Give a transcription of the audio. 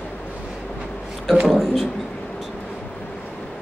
اقرأ يا شيخ.